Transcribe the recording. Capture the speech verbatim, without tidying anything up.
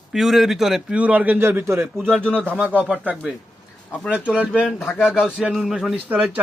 পিওরের ভিতরে, পিওর অর্গেঞ্জার ভিতরে পূজার জন্য ধামাকা অফার থাকবে। আপনারা চলে আসবেন ঢাকা গাউসিয়া নুন মিশন নিচতলায়।